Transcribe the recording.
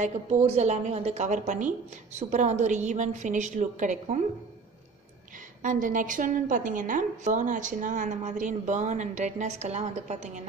Like force எல்லாமே வந்து cover பண்ணி சூப்பராக வந்து ஒரு even finished look கிடைக்கும். அண்ட் நெக்ஸ்ட் ஒன்னு பார்த்தீங்கன்னா பேர்ன் ஆச்சுன்னா அந்த மாதிரி பேர்ன் அண்ட் ரெட்னஸ்க்கெல்லாம் வந்து பார்த்தீங்கன்னா.